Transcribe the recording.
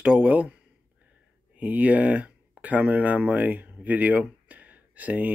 Stowell, he commented on my video saying